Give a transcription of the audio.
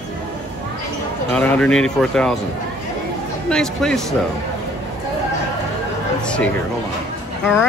Not 184,000. Nice place though. Let's see here. Hold on. All right.